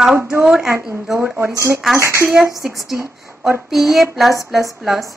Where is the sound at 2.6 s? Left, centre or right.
Centre.